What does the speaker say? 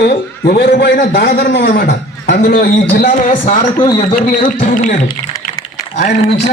ఎవరు పోయినా దాన ధర్మం అనమాట. అందులో ఈ జిల్లాలో సారుకు ఎదురు లేదు, తిరుగులేదు. ఆయన మించిన.